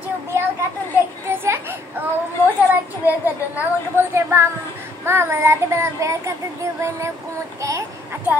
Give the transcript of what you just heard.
বিড়াল কার্টুন দেখতেছে, ও মজা লাগছে বিড়াল কার্টুন। আমাকে বলছে, মা আমার রাতের বেলা বিড়াল কার্টুন দিবে না ঘুমোতে। আচ্ছা।